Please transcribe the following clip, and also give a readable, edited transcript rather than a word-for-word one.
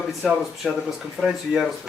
Обіцяв розпочати прес-конференцію, я розпочну.